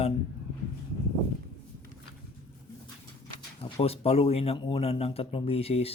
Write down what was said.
Tapos paluin ang unan ng tatlong beses.